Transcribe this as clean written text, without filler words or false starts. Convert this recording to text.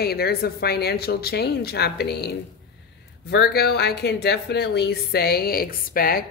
There's a financial change happening. Virgo, I can definitely say expect.